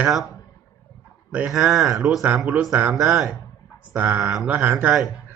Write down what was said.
ครับ ได้5 root 3คูณ root 3ได้3แล้วหารใคร